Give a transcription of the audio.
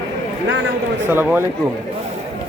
আসসালামু আলাইকুম।